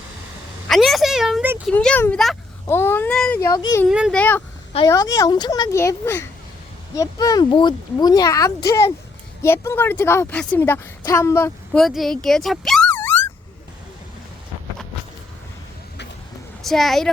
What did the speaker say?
안녕하세요 여러분들, 김재호입니다. 오늘 여기 있는데요. 아, 여기 엄청나게 예쁜 뭐냐, 아무튼 예쁜 거를 제가 봤습니다. 자, 한번 보여드릴게요. 자, 뿅! 자, 이렇게.